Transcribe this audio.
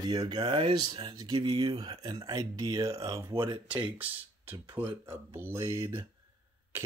Video, guys, to give you an idea of what it takes to put a blade.